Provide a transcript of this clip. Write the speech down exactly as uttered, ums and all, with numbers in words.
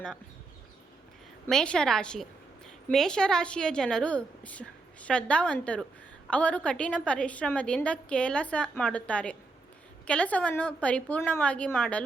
ಮೇಷರಾಶಿ. ಮೇಷರಾಶಿಯ ಜನರು ಶ್ರದ್ಧಾವಂತರು. ಅವರು ಕಠಿಣ ಪರಿಶ್ರಮದಿಂದ ಕೆಲಸ ಮಾಡುತ್ತಾರೆ. ಕೆಲಸವನ್ನು ಪರಿಪೂರ್ಣವಾಗಿ ಮಾಡಲು.